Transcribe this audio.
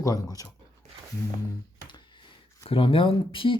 구하는 거죠. 그러면 P.